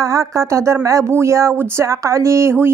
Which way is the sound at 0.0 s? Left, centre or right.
Right.